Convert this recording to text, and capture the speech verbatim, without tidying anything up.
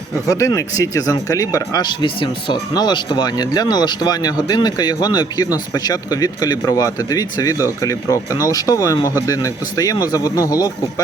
Годинник Citizen Caliber H вісімсот. Налаштування. Для налаштування годинника його необхідно спочатку відкалібрувати. Дивіться відео калібровка. Налаштовуємо годинник, достаємо заводну головку.